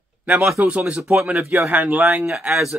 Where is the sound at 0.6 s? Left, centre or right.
Right.